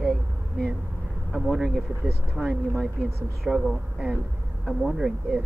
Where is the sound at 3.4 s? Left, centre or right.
Centre.